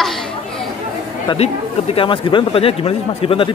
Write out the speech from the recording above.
Tadi ketika Mas Gibran pertanyaan gimana sih Mas Gibran tadi?